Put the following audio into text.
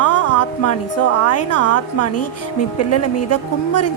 ఆత్మని, సో ఆయన ఆత్మని మీ పిల్లల మీద కుమ్మరించి.